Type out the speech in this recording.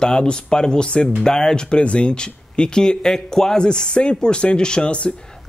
Para você dar de presente e que é quase 100% de chance.